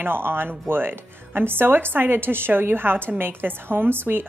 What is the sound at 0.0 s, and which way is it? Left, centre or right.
Speech, right.